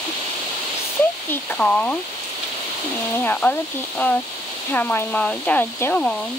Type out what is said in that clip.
Safety car. And we have other people, have my mom, dad, their home.